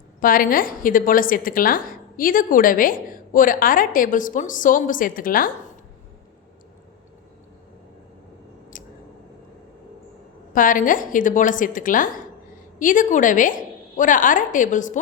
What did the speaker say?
பாருங்கள், இது போல் சேர்த்துக்கலாம். இது கூடவே ஒரு அரை டேபிள் ஸ்பூன் சோம்பு சேர்த்துக்கலாம். பாருங்கள், இது போல் சேர்த்துக்கலாம். இது கூடவே ஒரு அரை டேபிள் ஸ்பூன்.